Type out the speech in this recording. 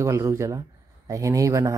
वाला रुक जाला। आ हेने ही बा।